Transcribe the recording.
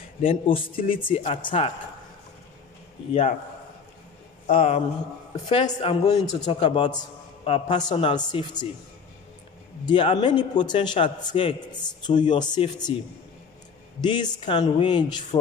Then hostility attack. Yeah. First, I'm going to talk about personal safety. There are many potential threats to your safety. These can range from